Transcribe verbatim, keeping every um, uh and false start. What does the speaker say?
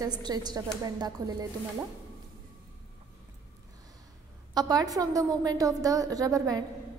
Stretch rubber band दाखवलेलं आहे तुम्हाला. Apart from the movement of the rubber band.